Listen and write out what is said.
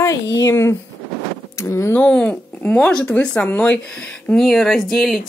И, ну, может, вы со мной не разделите.